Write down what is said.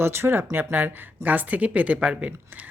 বছর আপনি আপনার গাছ থেকে পেতে পারবেন।